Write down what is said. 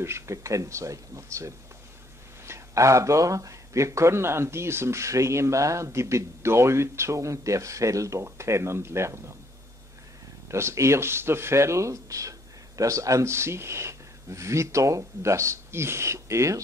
Gekennzeichnet sind. Aber wir können an diesem Schema die Bedeutung der Felder kennenlernen. Das erste Feld, das an sich wieder das Ich ist.